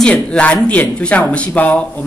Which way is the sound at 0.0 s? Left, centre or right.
Centre.